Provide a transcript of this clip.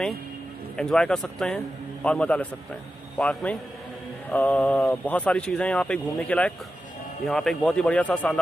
Enjoy कर सकते हैं और मज़ा ले सकते हैं। पार्क में बहुत सारी चीज़ें हैं यहाँ पे घूमने के लायक। यहाँ पे एक बहुत ही बढ़िया सा शानदार।